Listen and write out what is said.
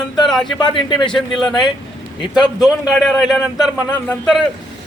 नंतर अजिबात इंटिमेशन दिलं नाही. इथं दोन गाड्या राहिल्यानंतर म्हणा नंतर.